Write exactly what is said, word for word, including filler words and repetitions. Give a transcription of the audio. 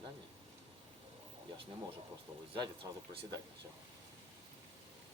Я ж не можу просто ось взяти і сразу присідати почати.